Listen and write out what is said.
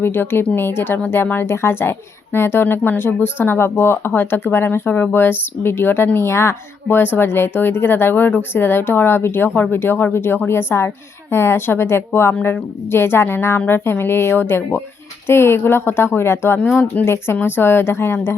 Video clip নেই যেটার মধ্যে আমার দেখা যায়, নয়তো অনেক মানুষে বুঝতো না, ভাববো হয়তো কিবার আমি কারোর ভয়েস ভিডিওটা নিয়া ভয়েস ওভার দিলাই। তো এইদিকে দাদার ঘরে ঢুকছি, দাদা ওইটা করা ভিডিও কর ভিডিও কর ভিডিও করিয়া স্যার সবে দেখবো, আমরা যে জানে না আমরা ফ্যামিলিও দেখবো। তো এগুলা কথা কইরা তো আমিও দেখছি, আমি দেখাইলাম।